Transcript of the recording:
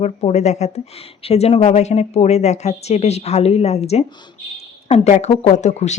পরে দেখাতে, সেজন্য বাবা এখানে পরে দেখাচ্ছে, বেশ ভালোই লাগছে। আর দেখো কত খুশি।